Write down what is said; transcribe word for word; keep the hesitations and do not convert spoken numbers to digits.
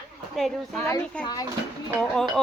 ไหนดูซิแล้วมีใคร โอ้โอ้โอ